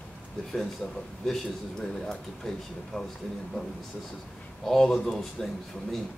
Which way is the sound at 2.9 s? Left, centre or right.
Left.